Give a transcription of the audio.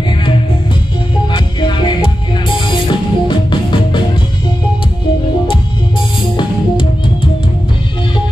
Bangkilan.